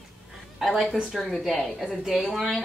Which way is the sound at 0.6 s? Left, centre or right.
Centre.